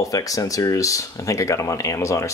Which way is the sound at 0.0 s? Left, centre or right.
Left.